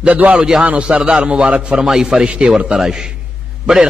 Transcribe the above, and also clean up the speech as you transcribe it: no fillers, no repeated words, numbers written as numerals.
د دواړو جهانو سردار مبارک فرمایي فرشتې ورته راشي په ډېر.